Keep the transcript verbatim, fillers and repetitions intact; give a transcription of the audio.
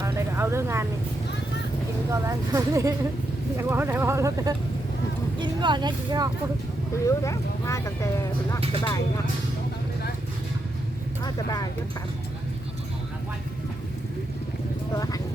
เอาได้ก็เอาเรื่องงานนี่ กินก่อนแล้ว อยากว่าได้ว่าแล้วแต่ กินก่อนนะกินข้าว หิวแล้วมาตั้งแต่เนาะสบายเนาะ มาสบายจนขับ ตัวหัน